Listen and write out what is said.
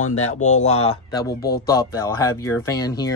That will bolt up. That will have your fan here.